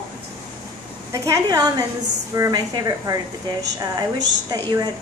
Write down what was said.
The candied almonds were my favorite part of the dish. I wish that you had